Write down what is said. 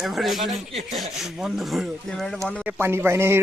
বন্ধ করো ক্যামেরাটা, বন্ধ করে পানি পাই নাই।